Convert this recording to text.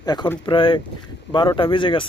এখন প্রায় 12টা বেজে গেছে।